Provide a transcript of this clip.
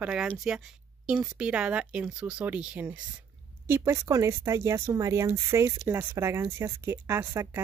Fragancia inspirada en sus orígenes. Y pues con esta ya sumarían 6 las fragancias que ha sacado.